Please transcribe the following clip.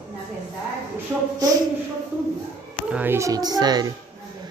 Na verdade. Puxou peito, puxou tudo. Ai, gente, sério.